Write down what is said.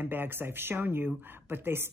Handbags I've shown you, but they